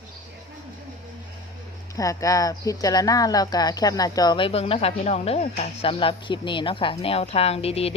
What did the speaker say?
ค่ะก็พิจารณาแล้วก็แคปหน้าจอไว้เบิ่งนะคะ พี่น้องเด้อค่ะสำหรับคลิปนี้เนาะค่ะ แนวทางดีๆ